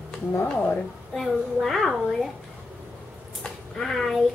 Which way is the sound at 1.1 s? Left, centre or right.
Centre.